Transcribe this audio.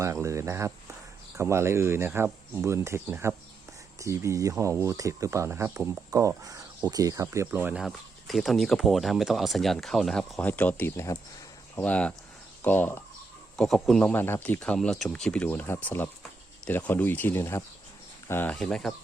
มากเลยนะครับ คำว่าอะไรเอ่ยนะครับเวิร์นเทคนะครับ ทีวียี่ห้อโวเทคหรือเปล่านะครับ ผมก็โอเคครับเรียบร้อยนะครับ test เท่านี้ก็พอนะครับไม่ต้องเอาสัญญาณเข้านะครับ ขอให้จอติดนะครับ เพราะว่า ก็ขอบคุณมากๆนะครับ ที่เข้ามารับชมคลิปวิดีโอนะครับสำหรับเดี๋ยวเราขอดูอีกทีหนึงนะครับ เห็นไหมครับ